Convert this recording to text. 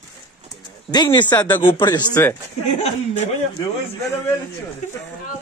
Digni sad da ga uprljaš sve. Nemoj iz mene velić.